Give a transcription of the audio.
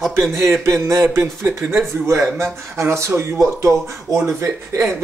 I've been here, been there, been flipping everywhere, man. And I tell you what though, all of it, it ain't.